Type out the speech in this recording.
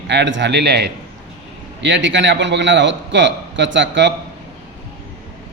Add झालेले आहेत. या ठिकाणी आपण बघणार आहोत क, कचा कप.